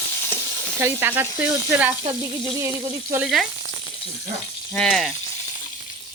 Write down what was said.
খালি তাকাতেই হচ্ছে রাস্তার দিকে, যদি এদিক ওদিক চলে যায়। হ্যাঁ।